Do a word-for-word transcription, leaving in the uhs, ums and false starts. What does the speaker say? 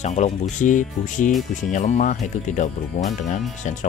Cangklong busi, busi, businya lemah, itu tidak berhubungan dengan sensor.